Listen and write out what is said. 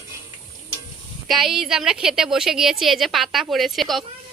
Guys আমরা খেতে বসে গিয়েছি, এই যে পাতা পড়েছে।